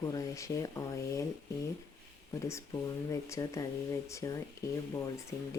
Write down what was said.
കുറേശ്ശെ ഓയിൽ ഈ ഒരു സ്പൂൺ വെച്ചോ തവി വെച്ചോ ഈ ബോൾസിന്റെ.